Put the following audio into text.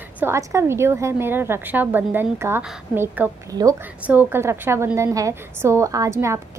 आज का वीडियो है मेरा रक्षाबंधन का मेकअप लुक। कल रक्षाबंधन है। आज मैं आपके